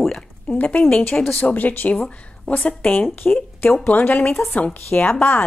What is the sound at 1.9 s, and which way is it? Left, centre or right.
Speech, centre.